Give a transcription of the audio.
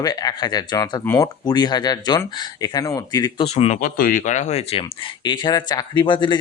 1000 জন, অর্থাৎ মোট 20,000 জন এখানে অতিরিক্ত শূন্যপদ তৈরি করা হয়েছে। এছাড়া চাকরি বাতিলে।